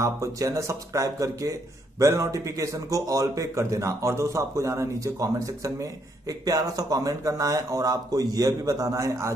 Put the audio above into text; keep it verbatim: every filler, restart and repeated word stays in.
आप channel subscribe करके bell notification को ऑल पे कर देना। और दोस्तों आपको जाना है नीचे कमेंट सेक्शन में एक प्यारा सा कमेंट करना है और आपको यह भी बताना है आज।